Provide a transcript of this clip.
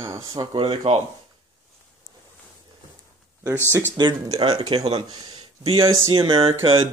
Fuck, what are they called? They're six. They're okay. Hold on. BIC America.